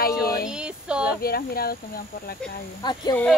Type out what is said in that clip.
Chorizo. Lo hubieras mirado como iban por la calle. ¿A qué hora?